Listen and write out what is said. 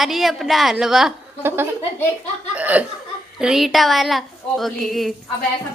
रही है अपना हलवा रीटा वाला। ओके। अब ऐसा।